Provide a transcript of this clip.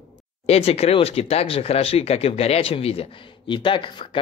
Эти крылышки так же хороши, как и в горячем виде. И так в